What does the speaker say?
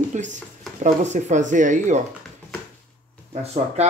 Simples para você fazer aí, ó, na sua casa.